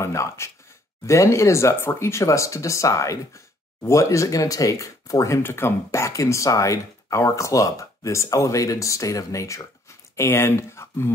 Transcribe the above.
A notch. Then it is up for each of us to decide what is it going to take for him to come back inside our club, this elevated state of nature. And